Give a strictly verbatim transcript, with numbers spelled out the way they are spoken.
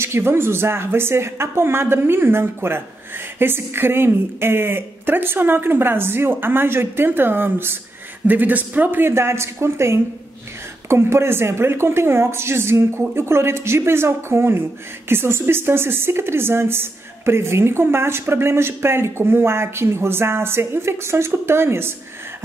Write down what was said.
Que vamos usar vai ser a pomada Minâncora. Esse creme é tradicional aqui no Brasil há mais de oitenta anos, devido às propriedades que contém. Como, por exemplo, ele contém o óxido de zinco e o cloreto de benzalcônio, que são substâncias cicatrizantes, previne e combate problemas de pele, como acne, rosácea, infecções cutâneas.